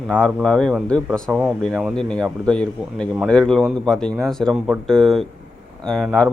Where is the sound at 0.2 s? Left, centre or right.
Centre.